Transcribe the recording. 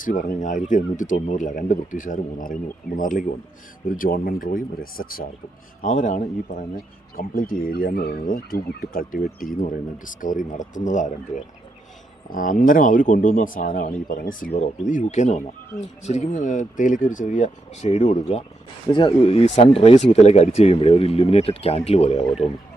പറഞ്ഞു കഴിഞ്ഞാൽ 1890-ലാണ് രണ്ട് ബ്രിട്ടീഷുകാർ മൂന്നാറിലേക്ക് വന്നു. ഒരു ജോൺ മൺറോയും ഒരു SH ഷാർപ്പും. അവരാണ് ഈ പറയുന്ന കംപ്ലീറ്റ് ഏരിയ എന്ന് പറയുന്നത് too good to cultivate tea എന്ന് പറയുന്ന ഡിസ്കവറി നടത്തുന്നത് ആ രണ്ടുപേരാണ്. അന്നേരം അവർ കൊണ്ടുവന്ന സാധനമാണ് ഈ പറയുന്ന സിൽവർ ഓക്ക്. ഇത് UK എന്ന് വന്നാൽ ശരിക്കും തേയിലയ്ക്ക് ഒരു ചെറിയ ഷെയ്ഡ് കൊടുക്കുക എന്ന് വെച്ചാൽ ഈ സൺ റേസ് തേയിലേക്ക് അടിച്ചു കഴിയുമ്പോഴേ ഒരു ഇല്ലുമിനേറ്റഡ് ക്യാൻഡിൽ പോലെയാണ് ഓരോന്നും.